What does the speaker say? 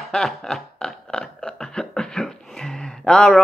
All